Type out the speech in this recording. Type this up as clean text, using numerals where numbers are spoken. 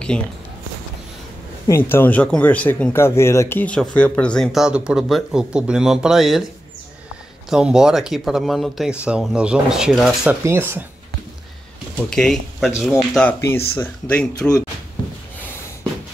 Então, já conversei com o Caveira aqui, já foi apresentado o problema para ele. Então, bora aqui para a manutenção. Nós vamos tirar essa pinça, ok? Para desmontar a pinça da Intruder.